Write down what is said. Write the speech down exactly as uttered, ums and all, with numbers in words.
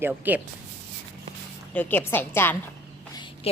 เดี๋ยวเก็บ เดี๋ยวเก็บแสงจันทร์